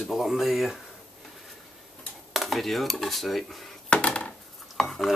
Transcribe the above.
On the video, but we'll see. And then